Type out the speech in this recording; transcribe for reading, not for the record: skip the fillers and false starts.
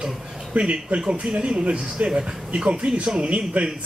Quindi quel confine lì non esisteva, i confini sono un'invenzione.